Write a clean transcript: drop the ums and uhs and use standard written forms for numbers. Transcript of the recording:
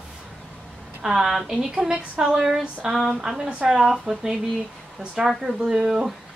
And you can mix colors. I'm going to start off with maybe this darker blue.